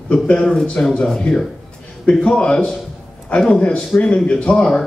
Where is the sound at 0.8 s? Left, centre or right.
Left.